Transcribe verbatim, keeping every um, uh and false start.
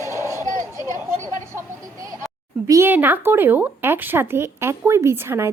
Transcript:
এটা পরিবারের সম্মতিতে। বিয়ে না করেও একসাথে একই বিছানায়।